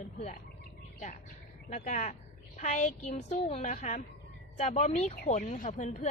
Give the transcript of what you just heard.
พื่อนๆจ้ะแล้วก็ไผ่กิมซุ่งนะคะ จะบ่มีขนค่ะเพื่